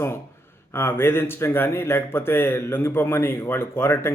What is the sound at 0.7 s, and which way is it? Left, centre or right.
A man's voice, left.